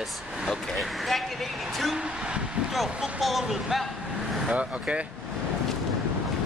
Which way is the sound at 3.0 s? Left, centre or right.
Centre.